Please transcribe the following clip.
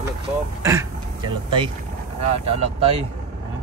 Lực bơm. Trợ lực ti. Trợ lực ti.